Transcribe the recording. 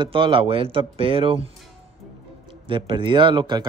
Toda la vuelta, pero de perdida lo que alcanza.